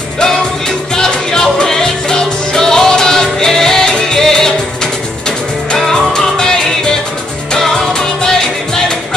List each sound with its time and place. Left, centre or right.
0.9 s music: centre
5.9 s music: centre